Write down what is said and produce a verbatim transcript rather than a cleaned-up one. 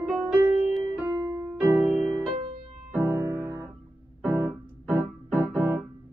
(no speech)